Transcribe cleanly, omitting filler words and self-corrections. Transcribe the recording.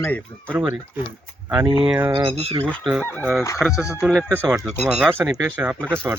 नाही एकदम. बरोबर आहे. आणि दुसरी गोष्ट, खर्चाच्या तुलनेत कसं वाटतं तुम्हाला? रासायनिक पेक्षा आपलं कसं वाटतं?